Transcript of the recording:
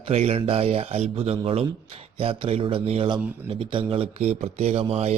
യാത്രയിലുണ്ടായ അത്ഭുതങ്ങളും യാത്രയിലുടനീളം നബി തങ്ങൾക്ക് പ്രത്യേകമായ